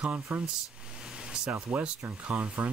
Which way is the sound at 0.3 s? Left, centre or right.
Right.